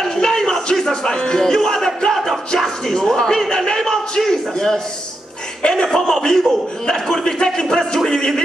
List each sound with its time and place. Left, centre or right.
0.2 s music: centre
2.1 s a sound: centre
5.7 s a man's voice: centre